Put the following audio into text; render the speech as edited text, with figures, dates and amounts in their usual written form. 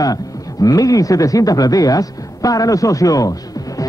1700 plateas para los socios.